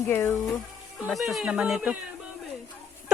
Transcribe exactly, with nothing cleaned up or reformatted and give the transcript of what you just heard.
Go. Bastos naman ito.